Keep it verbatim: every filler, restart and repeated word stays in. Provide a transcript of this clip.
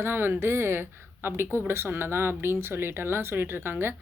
தான் வந்து அப்படி கூப்பிட சொன்னதான் அப்படின்னு சொல்லிட்டெல்லாம் சொல்லிட்டு இருக்காங்க.